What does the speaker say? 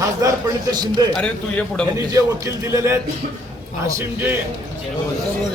खासदार प्रणिती शिंदे अरे तू ये पुढं. यांनी जे वकील दिलेले आहेत, आशिमजी.